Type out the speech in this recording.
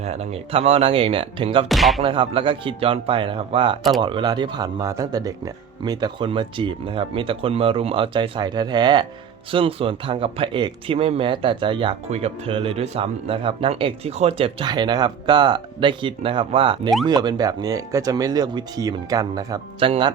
นะฮะนางเอกทำเอานางเอกเนี่ยถึงกับช็อกนะครับแล้วก็คิดย้อนไปนะครับว่าตลอดเวลาที่ผ่านมาตั้งแต่เด็กเนี่ยมีแต่คนมาจีบนะครับมีแต่คนมารุมเอาใจใส่แท้ๆซึ่งส่วนทางกับพระเอกที่ไม่แม้แต่จะอยากคุยกับเธอเลยด้วยซ้ำนะครับนางเอกที่โคตรเจ็บใจนะครับก็ได้คิดนะครับว่าในเมื่อเป็นแบบนี้ก็จะไม่เลือกวิธีเหมือนกันนะครับจะงัด